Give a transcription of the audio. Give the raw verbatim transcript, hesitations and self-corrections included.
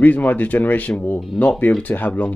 Reason why this generation will not be able to have